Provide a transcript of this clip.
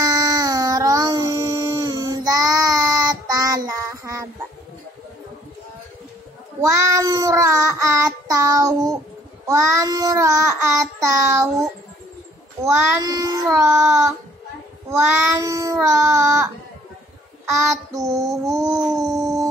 Naron dzata lahab. Wamra'atahu.